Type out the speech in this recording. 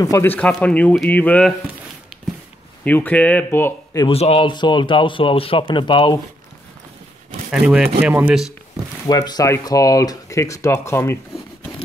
For this cap on New Era UK, but it was all sold out, so I was shopping about. Anyway, I came on this website called kicks.com.